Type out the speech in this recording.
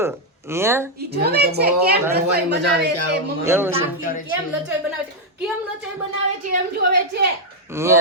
હે? ઈ જોવે છે કેમ રસોઈ બનાવે છે મમ્મી એવું છે. કાકી કેમ રસોઈ બનાવે છે, કેમ રસોઈ બનાવે છે એમ જોવે છે. હે.